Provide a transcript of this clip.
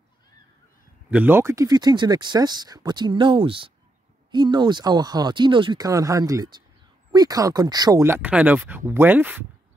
The Lord could give you things in excess, but he knows. He knows our heart. He knows we can't handle it. We can't control that kind of wealth.